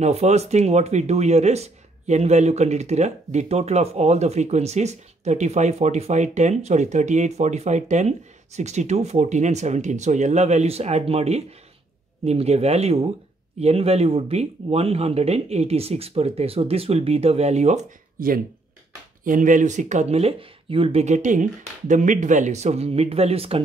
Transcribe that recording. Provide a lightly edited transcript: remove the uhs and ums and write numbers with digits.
Now first thing what we do here is n value ಕಂಡುಹಿಡ್ತೀರಾ. The total of all the frequencies 35, 45, 10, sorry, 38, 45, 10, 62, 14 and 17. So ಎಲ್ಲ values add ಮಾಡಿ ನಿಮಗೆ value n value would be 186 ಬರುತ್ತೆ. So this will be the value of n. N value ಸಿಕ್ಕಾದ್ಮೇಲೆ you will be getting the mid value. So mid values.